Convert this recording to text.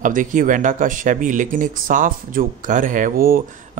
अब देखिए वेंडा का शैबी लेकिन एक साफ जो घर है वो।